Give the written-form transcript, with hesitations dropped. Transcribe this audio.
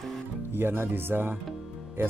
E analisar.